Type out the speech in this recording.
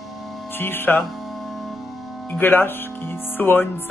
Cisza, igraszki, słońca.